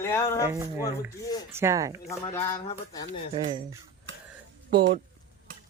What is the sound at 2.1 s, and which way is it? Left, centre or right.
Speech, centre.